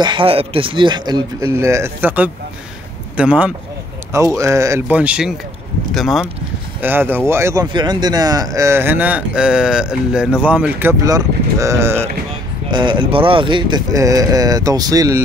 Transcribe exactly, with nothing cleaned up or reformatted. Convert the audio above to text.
بتسليح الثقب، تمام، أو ال punching، تمام. هذا هو. أيضا في عندنا هنا النظام ال coupler، البراغي، توصيل.